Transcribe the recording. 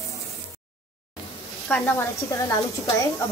कांदा हमारा अच्छी तरह लाल हो चुका है। अब।